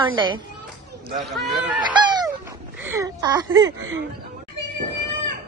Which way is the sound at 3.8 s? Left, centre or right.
Right.